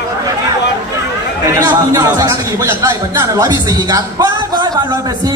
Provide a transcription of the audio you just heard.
ยามกูเหงาใส่กันตะกี้บ่อยากได้ บัดยาม 100 ปี 4 กัน ว้าย ว้าย ว้าย 100 ปี